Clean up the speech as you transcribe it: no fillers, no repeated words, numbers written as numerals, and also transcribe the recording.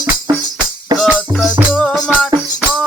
যত তোমার।